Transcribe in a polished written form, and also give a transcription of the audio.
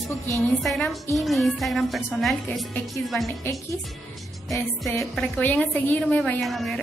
Facebook y en Instagram, y mi Instagram personal, que es xvanex. Para que vayan a seguirme, vayan a ver.